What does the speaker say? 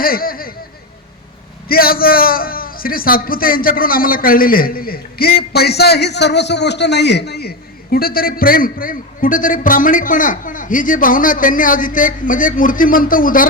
आहे ती आज श्री सातपुते यांच्याकडून आम्हाला कळलेली आहे की पैसा ही सर्वस्व गोष्ट नाहीये. कुठेतरी प्रेम, कुठेतरी प्रामाणिकपणा, ही जी भावना त्यांनी आज इथे एक म्हणजे एक मूर्तिमंत उदाहरण.